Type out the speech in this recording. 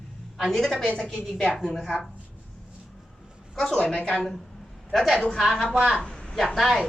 อันนี้ก็จะเป็นสกรีนอีกแบบหนึ่งนะครับ ก็สวยเหมือนกัน แล้วแต่ลูกค้าครับว่าอยากได้